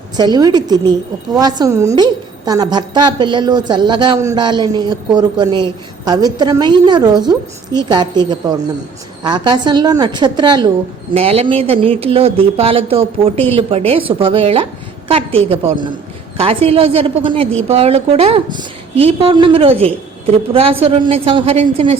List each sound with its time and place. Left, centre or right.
0.2 s a woman's voice: centre